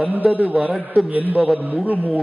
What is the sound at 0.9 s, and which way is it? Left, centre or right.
Speech, right.